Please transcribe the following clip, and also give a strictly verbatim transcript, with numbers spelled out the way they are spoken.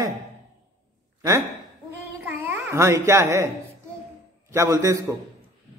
हैं? हाँ, ये क्या है? क्या बोलते हैं इसको?